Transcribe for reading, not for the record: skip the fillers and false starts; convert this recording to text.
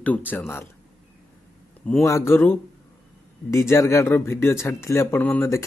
YouTube channel. ମୁଁ ଆଗରୁ desire ଗାଡ଼ିର ଭିଡ଼ିଓ ଛାଡ଼ିଥିଲି, ଆପଣମାନେ ଦେଖି।